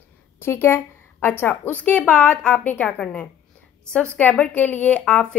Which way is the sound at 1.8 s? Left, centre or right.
Left.